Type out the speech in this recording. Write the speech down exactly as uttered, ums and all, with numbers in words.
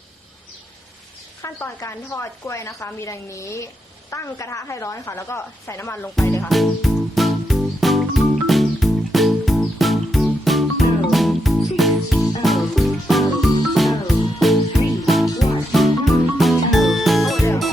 ขั้นตอนการทอดกล้วยนะคะ มีดังนี้ ตั้งกระทะให้ร้อนค่ะ แล้วก็ใส่น้ำมันลงไปเลยค่ะ Six, oh, oh, oh, three, one, nine, oh. เอาหมดเลยเหรอ